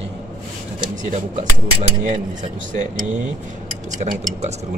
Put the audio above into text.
Tadi saya dah buka skru belah ni kan, di satu set ni. Sekarang kita buka skru.